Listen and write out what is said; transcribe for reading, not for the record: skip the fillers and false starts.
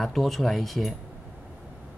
它多出来一些。